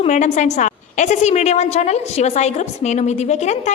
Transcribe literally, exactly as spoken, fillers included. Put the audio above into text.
Madams and sir, S S C Media One channel, Shivasai Groups. నేను మీ దివ్య కిరణ్.